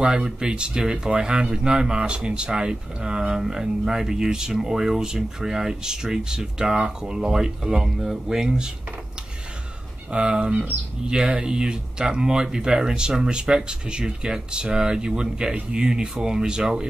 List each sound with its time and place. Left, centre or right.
0.0 s speech: centre
10.1 s speech: right